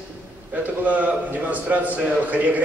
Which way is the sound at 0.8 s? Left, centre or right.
Right.